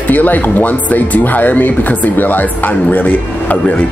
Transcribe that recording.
Feel like once they do hire me, because they realize I'm really a really